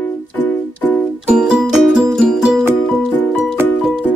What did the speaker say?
(no speech)